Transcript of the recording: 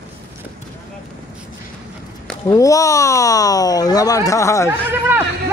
वाह जबरदस्त।